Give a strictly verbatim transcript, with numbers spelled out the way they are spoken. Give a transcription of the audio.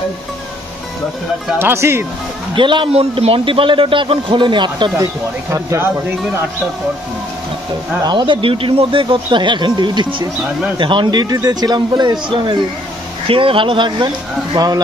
আসি গেলাম মন্টিপালের ওটা এখন খোলেনি, আটটার দিকে। আটটার পর দেখবেন, আটটার পর। আমাদের ডিউটির মধ্যে করতে হয়, এখন ডিউটি অন ডিউটিতে ছিলাম বলে এসেছিলাম। ঠিক আছে, ভালো থাকবেন, ভালো।